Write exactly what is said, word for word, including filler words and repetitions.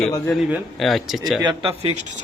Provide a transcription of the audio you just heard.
যে নিবেন। আচ্ছা আচ্ছা। এই পেয়ারটা ফিক্সড।